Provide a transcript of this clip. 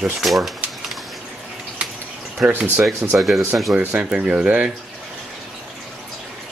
Just for comparison's sake, since I did essentially the same thing the other day.